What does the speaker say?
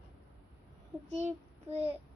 ジープ。